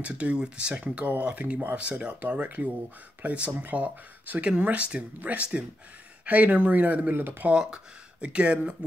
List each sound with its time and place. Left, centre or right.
0.0 s speech: right
3.7 s speech: right
7.2 s speech: right
7.6 s speech: centre